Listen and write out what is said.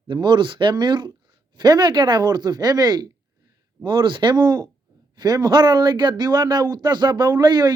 মোর সেমির ফেমে কেডা পড়ছো ফেমে, মোর সেমু ফেম হরার লেগা দিওয়ানা উতাসা বাউলাই হয়ে।